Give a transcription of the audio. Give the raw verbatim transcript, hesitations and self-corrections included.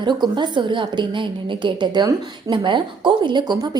கும்பா சோறு அப்படின்னா என்னன்னு கேட்டதும், நம்ம கோவிலில் கும்பா.